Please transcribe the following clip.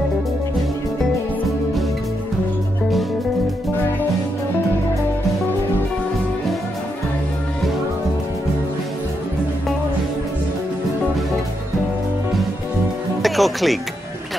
Or clique?